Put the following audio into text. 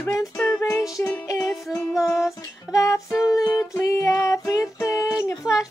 Inspiration is the loss of absolutely everything. A flash.